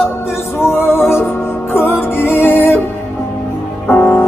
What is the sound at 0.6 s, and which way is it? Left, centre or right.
Music, left.